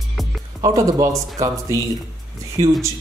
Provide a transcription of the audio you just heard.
Out of the box comes the huge